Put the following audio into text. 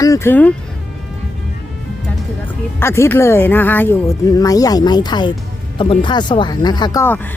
นทร์ถึง จันทร์ถึงอาทิตย์ อาทิตย์เลยนะคะ อยู่ไหมใหญ่ไหมไทยตำบลท่าสว่างนะคะ ก็